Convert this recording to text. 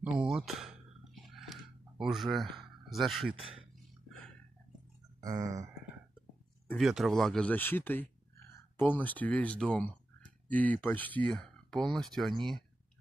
Ну вот, уже зашит ветровлагозащитой полностью весь дом. И почти полностью они.